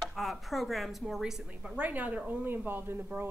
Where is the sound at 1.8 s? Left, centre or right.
Right.